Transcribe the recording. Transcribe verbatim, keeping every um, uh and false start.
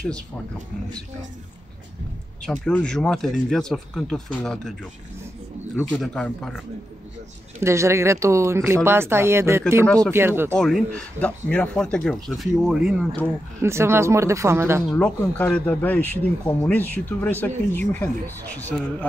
Ce să fac eu cu muzica? Și am pierdut jumate din viață făcând tot felul de alte joburi. Lucruri de care îmi pare rău. Deci regretul în clipa asta da. e de timpul pierdut. All in, dar mi-era foarte greu să fiu all in într-un, Înseamnă să mor de foame, da. Într-un loc în care de-abia ieși din comunism și tu vrei să cânti Jimi Hendrix și să.